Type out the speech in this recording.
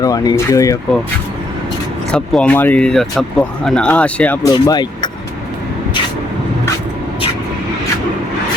કરવાની. જોઈ શકો, થપ્પો મારી દીધો થપ્પો. અને આ છે આપણું બાઈક.